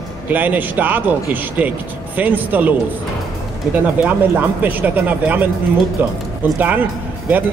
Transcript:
Kleine Stadel gesteckt, fensterlos, mit einer Wärmelampe statt einer wärmenden Mutter. Und dann werden